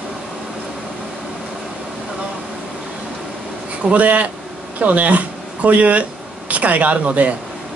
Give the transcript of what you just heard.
ここで今日ね、こういう機会があるので。